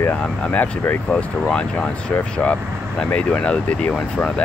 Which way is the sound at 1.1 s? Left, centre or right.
Centre.